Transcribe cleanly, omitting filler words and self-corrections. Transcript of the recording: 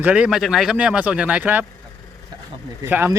เคอรี่มาจากไหนครับเนี่ยมาส่งจากไหนครับ ชะอำ